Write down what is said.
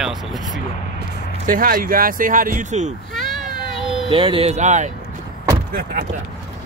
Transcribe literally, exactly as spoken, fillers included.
So let's see. Say hi, you guys. Say hi to YouTube. Hi. There it is. All right.